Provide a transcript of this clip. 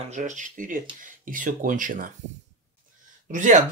GH4, и все кончено. Друзья,